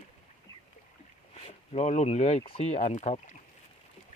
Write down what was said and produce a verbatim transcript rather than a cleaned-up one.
รอรุ่นเหลืออีกสี่อันครับ